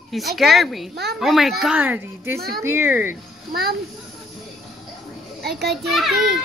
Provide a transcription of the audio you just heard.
He scared me. Mom, oh my God, he disappeared. Mom, I got JD.